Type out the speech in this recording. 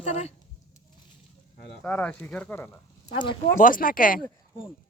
তারা স্বীকার করে না। বস না কে?